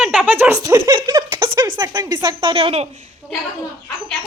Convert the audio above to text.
ಡಬ್ಬ ಜೋಡಿಸ್ತಾ ಇದ್ದಾನೆ, ಕಸ ಬಿಸಾಕ್ತಂಗೆ ಬಿಸಾಕ್ತಾವ್ರೆ ಅವನು.